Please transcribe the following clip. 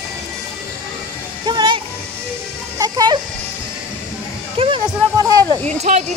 Come on, Echo. Come on, there's another one here. Look, you can tidy.